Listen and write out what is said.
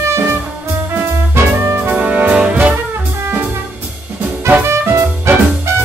(no speech)